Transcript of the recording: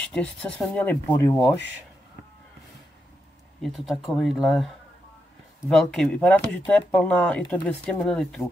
Čtyřce jsme měli body wash. Je to takovýhle velký. Vypadá to, že to je plná, je to 200 ml.